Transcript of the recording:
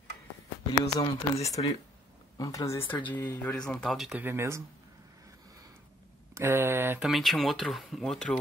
Ele usa um transistor de horizontal de TV mesmo. Também tinha um outro.